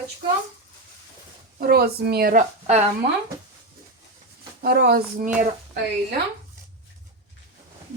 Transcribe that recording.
Розмір М, розмір L.